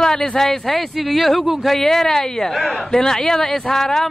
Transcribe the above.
Ishayshaysiga iyo hugunka yeeraaya dhinacyada ishaaraam.